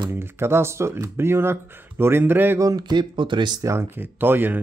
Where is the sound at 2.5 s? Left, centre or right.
Right.